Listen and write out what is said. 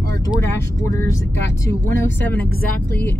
Our DoorDash orders got to 107 exactly.